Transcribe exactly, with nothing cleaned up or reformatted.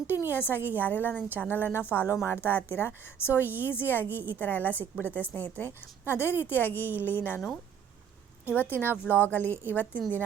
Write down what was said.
Continuous ಆಗಿ ಯಾರೆಲ್ಲ ನನ್ನ ಚಾನಲನ್ನು ಫಾಲೋ ಮಾಡ್ತಾ ಇರ್ತೀರಾ, ಸೊ ಈಸಿಯಾಗಿ ಈ ಥರ ಎಲ್ಲ ಸಿಕ್ಬಿಡುತ್ತೆ ಸ್ನೇಹಿತರೆ. ಅದೇ ರೀತಿಯಾಗಿ ಇಲ್ಲಿ ನಾನು ಇವತ್ತಿನ ವ್ಲಾಗಲ್ಲಿ ಇವತ್ತಿನ ದಿನ.